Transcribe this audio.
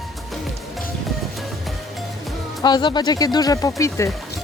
O, zobacz, jakie duże popity.